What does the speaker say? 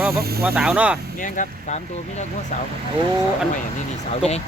หัวสาวเนาะ แม่นครับ สามตัวมีแต่งัวสาวครับ โอ้ อัน สาวน้อย อันนี้นี่สาวใหญ่